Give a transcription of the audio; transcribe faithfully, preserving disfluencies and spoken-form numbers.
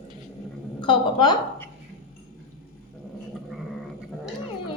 খাও পাপা।